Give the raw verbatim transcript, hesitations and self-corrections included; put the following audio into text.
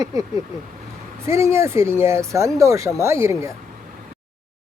சிரிங்க சிரிங்க, சந்தோஷமாக இருங்க.